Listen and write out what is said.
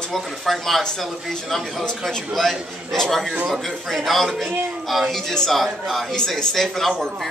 Welcome to Frank Myers Television. I'm your host, Country Black. This right here is my good friend Donovan. He said, Stephen, I work very